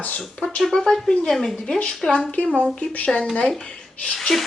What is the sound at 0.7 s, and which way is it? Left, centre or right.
Speech, centre.